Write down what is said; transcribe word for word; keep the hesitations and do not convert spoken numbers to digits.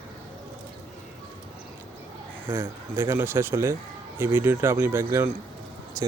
হ্যাঁ, দেখানো শেষ হলে এই ভিডিওটা আপনি ব্যাকগ্রাউন্ড।